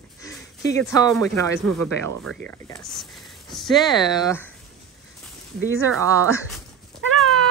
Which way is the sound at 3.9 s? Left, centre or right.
Centre.